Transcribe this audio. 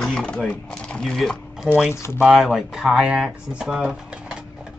You get points to buy like kayaks and stuff.